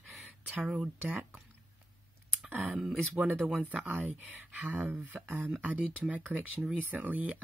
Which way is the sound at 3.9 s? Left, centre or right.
Right.